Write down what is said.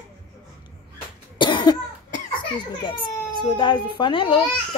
Excuse me, guys. So that's the final look.